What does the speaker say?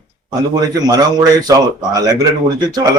అందు గురించి మనం కూడా ఈ లైబ్రరీ గురించి చాలా.